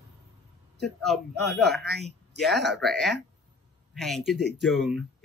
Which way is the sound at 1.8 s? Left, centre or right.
Right.